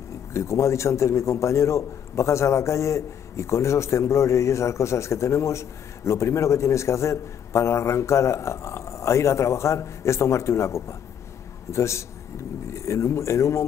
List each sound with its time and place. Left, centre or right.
0.3 s a man's voice: left